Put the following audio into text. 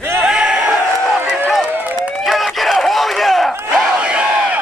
Let's fucking go! Can I get a hell yeah? Hell yeah!